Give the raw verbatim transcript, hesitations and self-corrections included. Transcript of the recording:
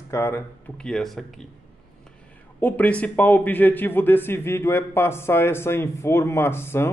cara do que essa aqui. O principal objetivo desse vídeo é passar essa informação.